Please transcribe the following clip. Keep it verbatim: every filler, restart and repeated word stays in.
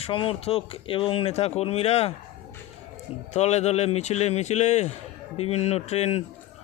সমর্থক এবং নেতাকর্মীরা দলে দলে, মিছিলে মিছিলে বিভিন্ন ট্রেন।